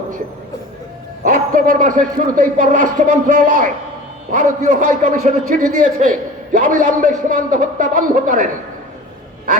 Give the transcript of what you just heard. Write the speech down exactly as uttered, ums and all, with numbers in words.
হচ্ছে। অক্টোবর মাসের শুরুতেই পররাষ্ট্র মন্ত্রণালয় ভারতীয় হাই কমিশনে চিঠি দিয়েছে যে অবিলম্বে সীমান্ত হত্যা বন্ধ করেন।